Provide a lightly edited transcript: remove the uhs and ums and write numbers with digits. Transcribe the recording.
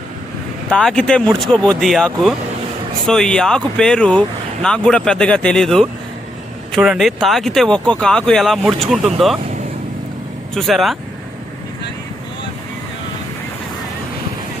తాకితే ముడుచుకోబోద్ది ఈ ఆకు. సో ఈ ఆకు పేరు నాకు కూడా పెద్దగా తెలీదు. చూడండి, తాకితే ఒక్కొక్క ఆకు ఎలా ముడుచుకుంటుందో చూసారా?